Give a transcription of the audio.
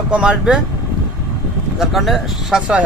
কম আসবে, যার কারণে সাশ্রয়।